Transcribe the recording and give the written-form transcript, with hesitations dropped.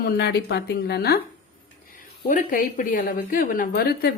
முன்னாடி பாத்தீங்கன்னா ஒரு கைப்பிடி அளவுக்கு நான் வறுத்த